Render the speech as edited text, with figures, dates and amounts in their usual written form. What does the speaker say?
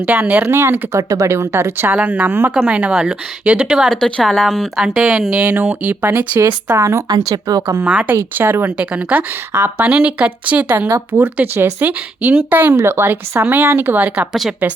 ఆ నిర్ణయానికి కట్టుబడి ఉంటారు. చాలా నమ్మకమైన వాళ్ళు. ఎదుటి వారితో చాలా అంటే నేను ఈ పని చేస్తాను అని చెప్పి ఒక మాట ఇచ్చారు అంటే కనుక ఆ పనిని ఖచ్చితంగా పూర్తి చేసి ఇన్ టైంలో వారికి సమయానికి వారికి అప్పచెప్పేస్తారు.